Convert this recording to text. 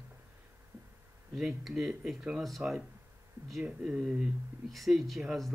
Renkli ekrana sahip X-ray cihazlar.